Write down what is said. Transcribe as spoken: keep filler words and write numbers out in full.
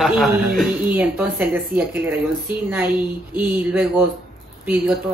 Y, y entonces él decía que él era John Cena y, y luego pidió todo.